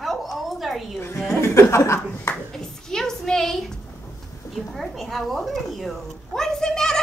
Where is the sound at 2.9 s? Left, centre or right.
Centre.